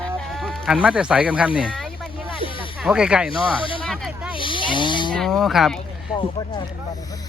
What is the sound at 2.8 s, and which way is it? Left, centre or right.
Speech, centre.